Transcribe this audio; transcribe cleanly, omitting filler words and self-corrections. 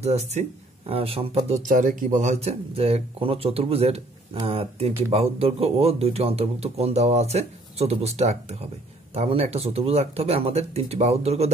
যাচ্ছি সম্পাদ্য 4-এ কি বলা হয়েছে যে কোনো চতুর্ভুজের তিনটি বাহুর দৈর্ঘ্য ও দুইটি অন্তর্ভুক্ত কোণ দেওয়া আছে, চতুর্ভুজটা আঁকতে হবে। তার মানে একটা চতুর্ভুজ আঁকতে হবে, আমাদের তিনটি বাহুর দৈর্ঘ্য।